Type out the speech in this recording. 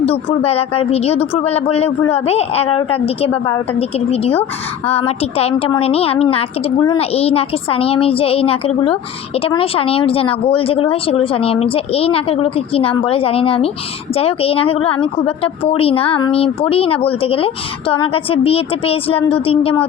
দুপুরবেলাকার video, দুপুরবেলা বললে ভুল হবে, 11টার দিকে বা 12টার দিকের ভিডিও, আমার ঠিক টাইমটা মনে নেই। আমি নাকেরগুলো না, এই নাকের সানিয়া মির্জা, এই নাকেরগুলো, এটা মনে হয় সানিয়া মির্জা না, গোল যেগুলো হয় সেগুলো সানিয়া মির্জা। এই নাকেরগুলোকে কী নাম বলে জানি না আমি। যাই হোক, এই নাকেরগুলো আমি খুব একটা পরি না, আমি পরিই না বলতে গেলে। তো আমার কাছে বিয়েতে পেয়েছিলাম দু তিনটে মতো।